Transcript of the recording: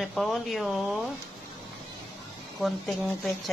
Repolyo. Konting pechay.